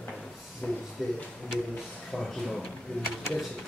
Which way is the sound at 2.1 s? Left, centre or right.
Centre.